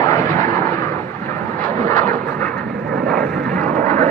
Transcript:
(no speech)